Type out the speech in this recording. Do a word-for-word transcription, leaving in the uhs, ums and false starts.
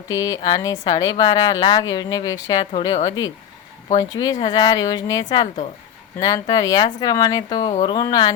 आणि साडेबारा लाख योजनेपेक्षा थोडे अधिक पंचवीस हजार योजने चालतो. नंतर याच क्रमाने तो वरुण आणि.